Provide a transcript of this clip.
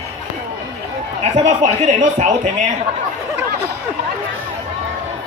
อาสมาฟอนคือไดโนเสาร์ใช่ไหม